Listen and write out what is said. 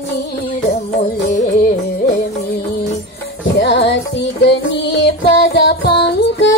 నీడములేమి ఖ్యాతిగని పద పంక.